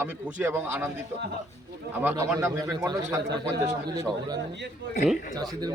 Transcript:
আমি খুশি এবং আনন্দিত। আমার নাম বিপিন মণ্ডল, শান্তিপুর পঞ্চায়েত সমিতির সভাপতি। চাষিদের।